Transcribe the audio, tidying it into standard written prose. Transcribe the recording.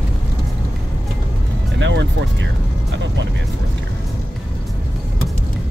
And now we're in fourth gear. I don't want to be in fourth gear.